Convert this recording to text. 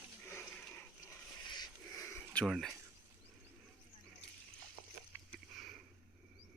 చూడండి.